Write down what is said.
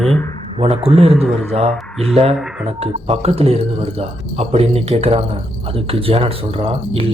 உனக்குள்ள இருந்து வருதா இல்ல உனக்கு பக்கத்துல இருந்து வருதா அப்படின்னு கேக்குறாங்க. அதுக்கு ஜேனட் சொல்றா, இல்ல.